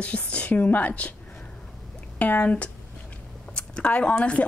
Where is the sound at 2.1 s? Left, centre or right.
Left.